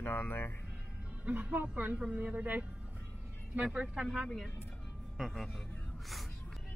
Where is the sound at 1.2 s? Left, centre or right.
Right.